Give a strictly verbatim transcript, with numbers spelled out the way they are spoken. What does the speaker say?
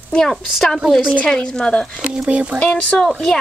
You know, Stomple is Teddy's mother. And so, yeah.